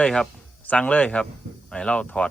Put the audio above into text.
เลยครับ สั่งเลยครับให้เราถอด